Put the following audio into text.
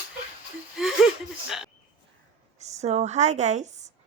So hi guys.